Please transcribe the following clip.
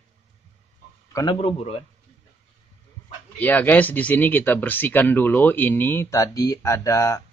Karena buru-buru kan? Ya guys, di sini kita bersihkan dulu. Ini tadi ada.